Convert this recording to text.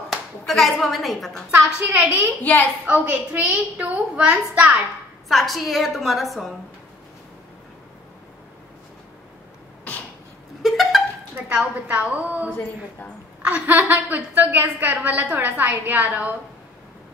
तो गाइस वो हमें नहीं पता। Sakshi ready? Yes. Okay, 3 2 1 start. Sakshi ये है तुम्हारा सॉन्ग। बताओ बताओ। मुझे नहीं पता। कुछ तो गेस कर, मतलब थोड़ा सा आइडिया आ रहा हो।